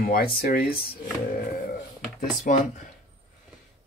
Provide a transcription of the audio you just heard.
White series with this one.